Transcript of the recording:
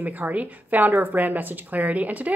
McHardy, founder of Brand Message Clarity, and today